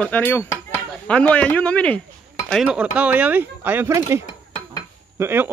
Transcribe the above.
Cortar yo. Ah, no, ahí hay uno, mire. Ahí uno cortado allá, ve. Ahí enfrente.